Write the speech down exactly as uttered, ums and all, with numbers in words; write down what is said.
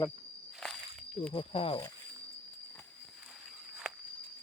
ดูคร่าวๆอ่ะ